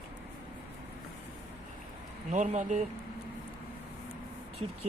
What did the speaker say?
Normali Türkiye.